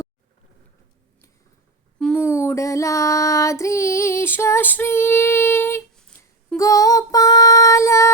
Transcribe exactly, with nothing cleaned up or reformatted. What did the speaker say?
ಮೂಡಲಾದ್ರೀಶ Shri Gopala.